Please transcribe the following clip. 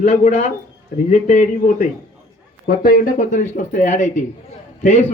ఇలా కూడా రిజెక్ట్ అయ్యి పోతాయి. కొత్తవి ఉంటే కొత్త లిస్టులు వస్తాయి, యాడ్ అవుతాయి. ఫేస్.